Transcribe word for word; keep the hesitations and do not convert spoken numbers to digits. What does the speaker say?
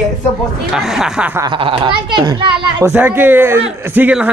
Igual que la, la, O sea que siguen las